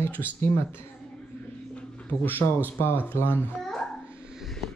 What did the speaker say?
Neću snimat. Pokušava uspavat Lanu.